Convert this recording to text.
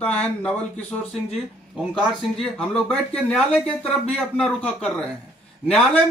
हैं नवल किशोर सिंह जी, ओंकार सिंह जी, हम लोग बैठ के न्यायालय के तरफ भी अपना रुख कर रहे हैं। न्यायालय।